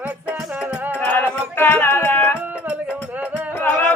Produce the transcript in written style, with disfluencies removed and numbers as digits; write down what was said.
కాలముక్తానాదా.